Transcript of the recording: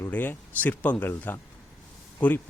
சிற்பங்கள் தான். குறிப்பாக.